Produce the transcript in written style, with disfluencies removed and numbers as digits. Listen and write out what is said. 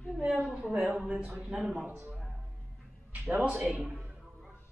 En wervel voor wervel weer terug naar de mat. Dat was 1.